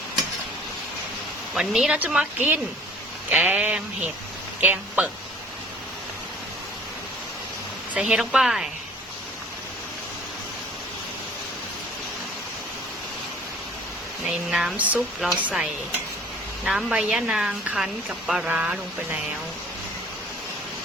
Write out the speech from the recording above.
วันนี้เราจะมากิน แกงเห็ด แกงเปิด ใส่เห็ดลงไป ในน้ำซุปเราใส่น้ำใบยะนางคั้นกับปลาร้าลงไปแล้ว